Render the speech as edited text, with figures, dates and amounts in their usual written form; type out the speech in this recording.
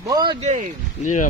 Ball game. Yeah.